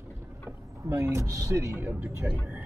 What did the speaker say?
Main city of Decatur.